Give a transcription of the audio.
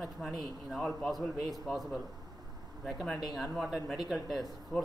Much money in all possible ways possible, recommending unwanted medical tests,